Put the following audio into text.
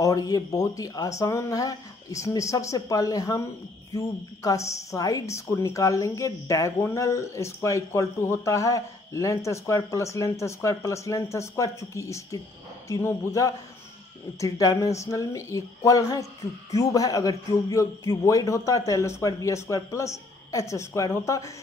और ये बहुत ही आसान है। इसमें सबसे पहले हम क्यूब का साइड्स को निकाल लेंगे। Diagonal square equal to होता है length square plus length square plus length square. चूंकि इसके तीनों भुजा थ्री डायमेंशनल में इक्वल है, क्यूब है। अगर क्यूबॉइड होता तो L square B square plus H square होता।